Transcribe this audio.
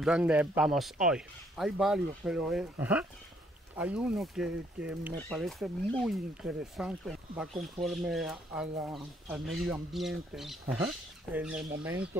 ¿Dónde vamos hoy? Hay varios, pero hay uno que me parece muy interesante. Va conforme al medio ambiente. En el momento.